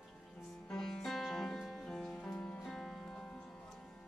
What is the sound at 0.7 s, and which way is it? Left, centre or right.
Music, centre.